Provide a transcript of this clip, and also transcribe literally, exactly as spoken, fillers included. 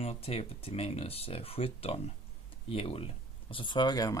tio på till minus sjutton joule. Och så frågar jag mig.